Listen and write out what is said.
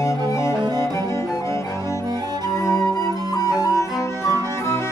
(no speech)